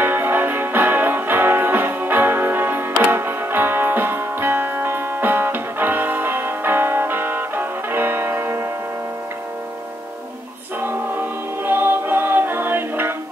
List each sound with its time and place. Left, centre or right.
0.0 s music: right
10.8 s music: right